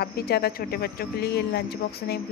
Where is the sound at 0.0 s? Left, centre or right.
Left.